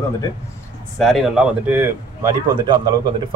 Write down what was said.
வந்துட்டு சாரீ நல்லா வந்துட்டு மடிப்பு வந்துட்டு அந்த அளவுக்கு வந்துட்டு.